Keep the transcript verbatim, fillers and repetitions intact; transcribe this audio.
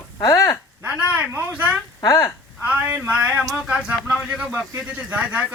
હા. ના ના, એમાં હું છે? હા. આ એ માએ અમે કાલ સપનામાં છે કે બકતી હતી તે જાય જાય.